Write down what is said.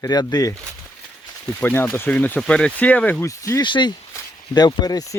Ряди. Тут понятно, що він ось пересіви, густіший, де в пересіві.